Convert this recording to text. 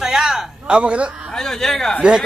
Allá. Ah, porque no. Ahí no llega.